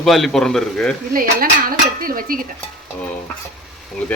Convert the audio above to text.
அள்ளி போடுற மாதிரி இருக்கு. இல்லை, எல்லாம் நான் அளவு எடுத்து இதில் வச்சுக்கிட்டேன். ஓ, உங்களுக்கு.